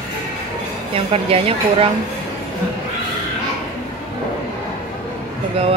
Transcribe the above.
Yang kerjanya kurang. Pegawai.